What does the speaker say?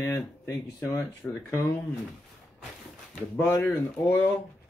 Man, thank you so much for the comb and the butter and the oil.